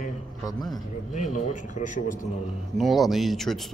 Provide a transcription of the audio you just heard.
Родные? Родные, но очень хорошо восстановлены. Ну ладно, и что это стоит?